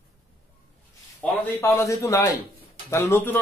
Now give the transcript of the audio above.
অনাদায়ী পাওনা যেহেতু নাই, তাহলে নতুন।